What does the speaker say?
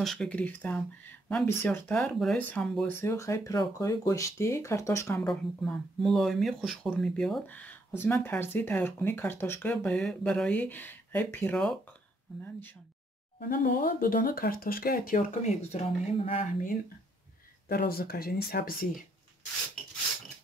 Картошка гирифтам. Ман бисёртар барои самбӯсаю хай пирогҳои гӯштӣ картошка ҳамроҳ мекунам. Мулоимӣ хушхӯр мебиёд. Ҳозир ман тарзи тайёркунии картошка барои хай пирог мана нишон. Мана мо ду дона картошка тёрка мегузаронем. Мана ҳамин дарозакаш, яъне сабзӣ.